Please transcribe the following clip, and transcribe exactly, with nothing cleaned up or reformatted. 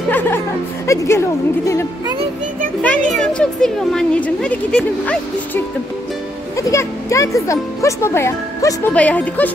Hadi gel oğlum gidelim. Anne seni çok Ben de seni çok seviyorum anneciğim. Hadi gidelim. Ay düşecektim. Hadi gel. Gel kızım. Koş babaya. Koş babaya hadi koş.